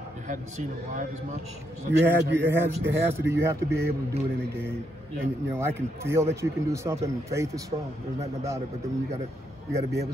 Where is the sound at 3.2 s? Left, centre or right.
Right.